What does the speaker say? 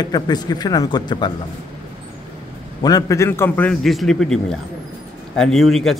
একটা প্রেসক্রিপশন আমি করতে পারলাম। ওনার present complain dyslipidemia and uric.